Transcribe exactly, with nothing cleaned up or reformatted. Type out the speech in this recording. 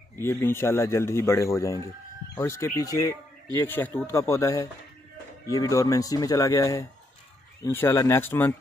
ये भी इंशाल्लाह जल्द ही बड़े हो जाएंगे। और इसके पीछे ये एक शहतूत का पौधा है, ये भी डोरमेंसी में चला गया है। इंशाल्लाह नेक्स्ट मंथ।